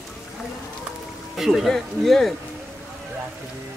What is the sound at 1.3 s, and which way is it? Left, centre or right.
Speech, centre.